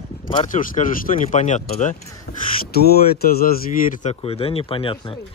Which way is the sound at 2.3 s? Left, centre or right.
Left.